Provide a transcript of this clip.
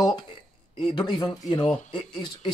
It don't even, you know, it's